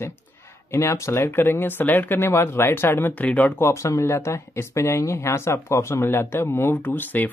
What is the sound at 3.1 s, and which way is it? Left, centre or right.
Speech, left.